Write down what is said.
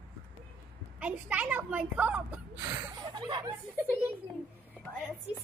Ein Stein auf meinen Kopf.